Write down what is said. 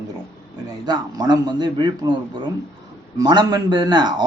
வந்துடும். இதுதான் மனம் வந்து விழிப்புணர்வு பெறும். மனம் என்பது என்ன?